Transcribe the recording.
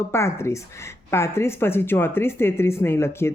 35. 35 પછી 34, 33 નહીં લખીએ.